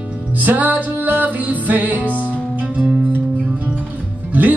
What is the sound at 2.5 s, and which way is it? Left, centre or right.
Music, right.